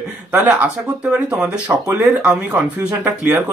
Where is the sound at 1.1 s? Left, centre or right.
Centre.